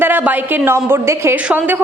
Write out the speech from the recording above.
তারা বাইকের নম্বর দেখে সন্দেহ।